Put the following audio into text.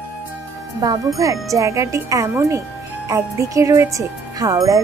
বাবুঘাট জায়গাটি এমনই, একদিকে রয়েছে হাওড়ার।